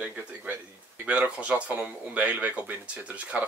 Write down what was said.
Denk het, ik weet het niet. Ik ben er ook gewoon zat van om de hele week al binnen te zitten. Dus ik ga er